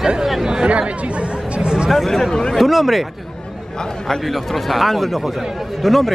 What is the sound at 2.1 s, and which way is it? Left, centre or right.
Speech, centre.